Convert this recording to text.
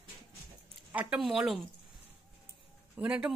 একটা মলম, ওখানে একটা।